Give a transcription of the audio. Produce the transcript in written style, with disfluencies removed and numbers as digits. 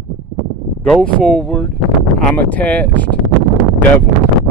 Go forward. I'm attached. Devil.